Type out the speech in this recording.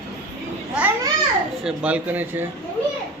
છે બાલ્કની છે.